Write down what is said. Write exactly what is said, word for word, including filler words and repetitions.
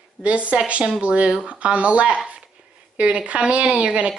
this section blue on the left. You're gonna come in and you're gonna